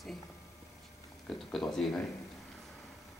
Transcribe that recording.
Sí. Que tú así, ¿eh?